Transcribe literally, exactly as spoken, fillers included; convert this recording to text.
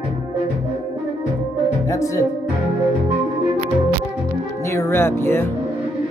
That's it. Near rap, yeah.